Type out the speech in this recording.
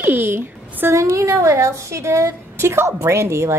So then you know what else she did? She called Brandy.